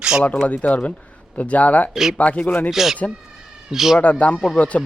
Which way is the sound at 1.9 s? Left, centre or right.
Centre.